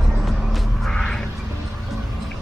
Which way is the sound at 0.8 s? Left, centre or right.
Centre.